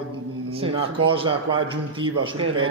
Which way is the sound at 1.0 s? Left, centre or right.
Centre.